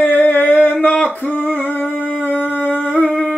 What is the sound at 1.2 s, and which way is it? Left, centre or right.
Humming, left.